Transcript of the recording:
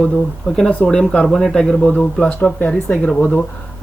ಓಕೆನಾ? Sodium carbonate ಆಗಿರ್ಬೋದು, plaster of Paris ಆಗಿರ್ಬೋದು.